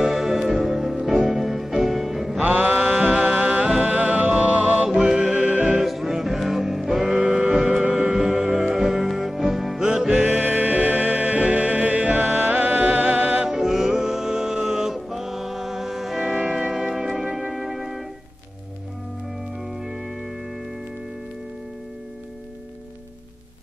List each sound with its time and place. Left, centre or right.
0.0 s music: centre
2.4 s music: right
5.8 s music: centre
7.0 s music: right
8.5 s music: centre
9.8 s music: right
10.1 s music: right
13.5 s music: centre
16.2 s music: right
16.9 s music: centre
17.5 s music: centre